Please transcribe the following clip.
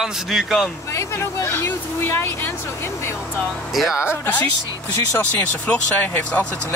Kans nu kan. Maar ik ben ook wel benieuwd hoe jij Enzo inbeeldt dan. Ja. Zo Precies zoals hij in zijn vlog zei, heeft altijd een